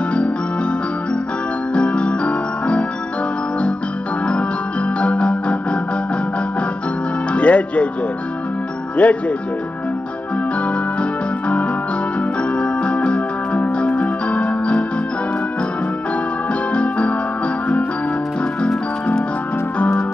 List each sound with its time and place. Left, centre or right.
0.1 s music: left
1.7 s keyboard: left
4.3 s music: left
7.3 s speech: left
9.0 s speech: left
10.7 s music: left
16.7 s music: left